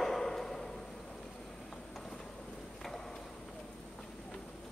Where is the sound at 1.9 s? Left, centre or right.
Centre.